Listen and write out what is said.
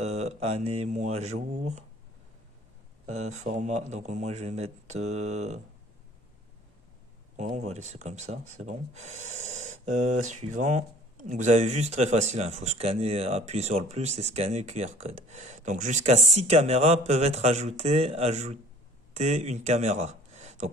Année, mois, jour. Format, donc moi je vais mettre... Ouais, on va laisser comme ça, c'est bon. Suivant. Vous avez vu, c'est très facile, il faut scanner, appuyer sur le plus et scanner QR code. Donc jusqu'à 6 caméras peuvent être ajoutées, ajouter une caméra. Donc